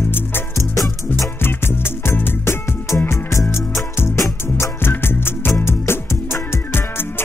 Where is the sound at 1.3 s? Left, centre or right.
Left.